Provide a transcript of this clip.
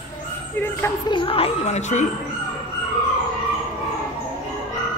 You gonna come say hi? You want a treat?